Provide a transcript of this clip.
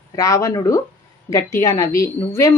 రావణుడు గట్టిగా నవ్వి, నువ్వేం